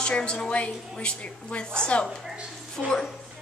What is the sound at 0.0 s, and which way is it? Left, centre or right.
A woman's voice, centre.